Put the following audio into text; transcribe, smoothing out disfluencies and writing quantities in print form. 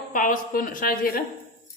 పావు స్పూన్ షాజీరా.